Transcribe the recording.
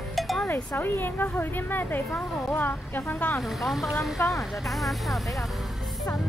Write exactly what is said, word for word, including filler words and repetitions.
我嚟首爾應該去啲咩地方好啊？有分江南同江北啦，咁江南就江南 style 比較新。